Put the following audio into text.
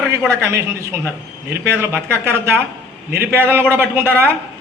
కూడా కమిషన్ తీసుకుంటున్నారు. నిరుపేదలు బతకక్కరద్దా? నిరుపేదలను కూడా పట్టుకుంటారా?